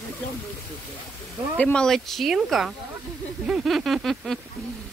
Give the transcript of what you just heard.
Ты молодчинка.